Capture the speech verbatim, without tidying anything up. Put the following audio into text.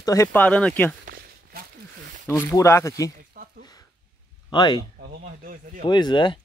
Tô reparando aqui, ó. Tem uns buracos aqui. Olha aí. Cavou mais dois ali, ó. Pois é.